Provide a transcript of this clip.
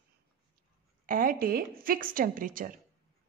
At a fixed temperature.